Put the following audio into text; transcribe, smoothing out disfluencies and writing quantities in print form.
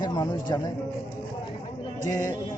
মানুষ জানে যে।